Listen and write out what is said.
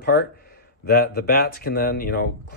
Part that the bats can then, you know,